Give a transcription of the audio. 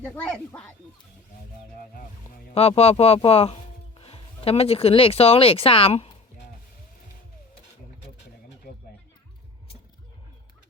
อยากแล่นไป พอ พอ พอ พอ จะมันจะขึ้นเลข 2 เลข 3 จบไปแล้วก็มันจบไป